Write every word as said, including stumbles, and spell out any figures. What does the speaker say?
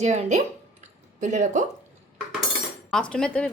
చేయండి పిల్లలకు. లాస్ట్.